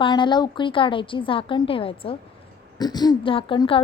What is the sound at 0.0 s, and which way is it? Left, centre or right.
A woman's voice, centre.